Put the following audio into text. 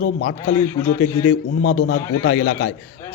মাঠকালীর পুজোকে ঘিরে উন্মাদনা গোটা এলাকায়।